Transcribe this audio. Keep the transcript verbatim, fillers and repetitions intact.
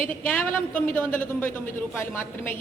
ఇది కేవలం తొమ్మిది వందల తొంభై తొమ్మిది రూపాయలు మాత్రమే.